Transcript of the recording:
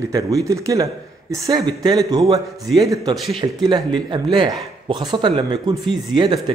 لتروية الكلى. السبب الثالث وهو زيادة ترشيح الكلى للأملاح، وخاصة لما يكون في زيادة في